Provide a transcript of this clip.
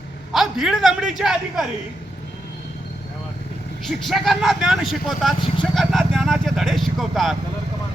अहो, दीड दमडीचे अधिकारी शिक्षकांना ज्ञान शिकवतात, शिक्षकांना ज्ञानाचे धडे शिकवतात.